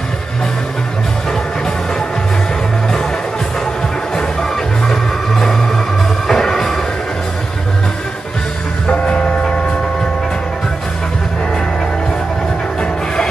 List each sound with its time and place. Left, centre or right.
4.4 s music: centre
8.8 s train: left